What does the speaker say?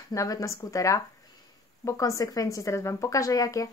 Nawet na skutera, bo konsekwencje zaraz Wam pokażę jakie.